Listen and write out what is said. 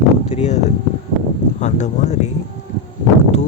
தெரியாது. அந்த மாதிரி.